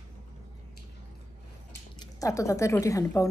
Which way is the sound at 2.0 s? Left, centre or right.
Centre.